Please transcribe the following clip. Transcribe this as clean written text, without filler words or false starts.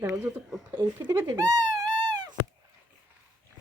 দেখো জুতো এই ফিতে ফিতে দে।